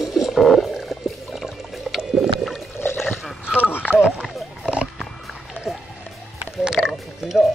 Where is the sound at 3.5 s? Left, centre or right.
Left.